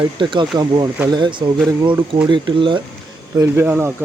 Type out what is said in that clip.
Hi tech ആക്കാൻ പോവാണ്. പല സൗകര്യങ്ങളോട് കൂടിയിട്ടുള്ള റെയിൽവേ ആണ് ആക്കാൻ.